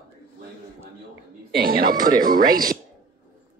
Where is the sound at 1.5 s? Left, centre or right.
Right.